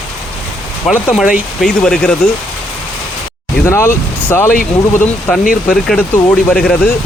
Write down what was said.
பலத்த மழை பெய்து வருகிறது. இதனால் சாலை முழுவதும் தண்ணீர் பெருக்கெடுத்து ஓடி வருகிறது.